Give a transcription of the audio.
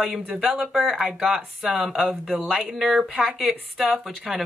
Volume developer. I got some of the lightener packet stuff, which kind of